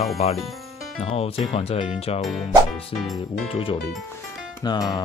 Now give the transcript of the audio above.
580，然后这款在原价屋买是5990，那。